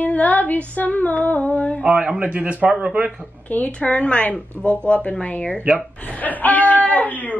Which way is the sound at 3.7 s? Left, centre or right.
Left.